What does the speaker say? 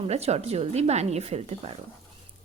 তোমরা চটজলদি বানিয়ে ফেলতে পারো।